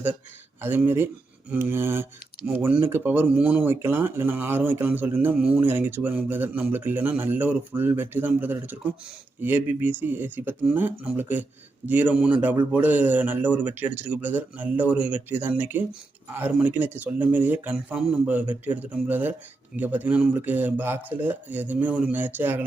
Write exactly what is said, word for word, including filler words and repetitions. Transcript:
அதேமாரி ஒன்றுக்கு பவர் மூணு வைக்கலாம், இல்லைன்னா ஆறும் வைக்கலாம்னு சொல்லியிருந்தேன். மூணு இறங்கிச்சு பாருங்க பிரதர். நம்மளுக்கு இல்லைன்னா நல்ல ஒரு ஃபுல் வெற்றி தான் பிரதர் அடிச்சிருக்கோம். ஏபிபிசி ஏசி பார்த்தோம்னா நம்மளுக்கு ஜீரோ மூணு டபுள் போர்டு நல்ல ஒரு வெற்றி அடிச்சிருக்கு பிரதர். நல்ல ஒரு வெற்றி தான் இன்றைக்கி. ஆறு மணிக்கு நேற்று சொல்ல மாரியே கன்ஃபார்ம் நம்ம வெற்றி எடுத்துட்டோம் பிரதர். இங்கே பார்த்தீங்கன்னா நம்மளுக்கு பாக்ஸில் எதுவுமே ஒன்று மேட்சே ஆகலை.